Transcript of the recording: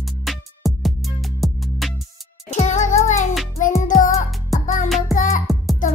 വെന്തോ? അപ്പൊ നമുക്ക്.